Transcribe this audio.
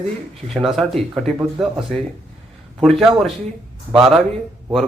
शिक्षणासाठी कटिबद्ध असे. पुढच्या वर्षी 12वी वर्ग.